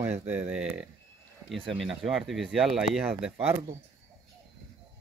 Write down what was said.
De inseminación artificial, las hijas de Fardo.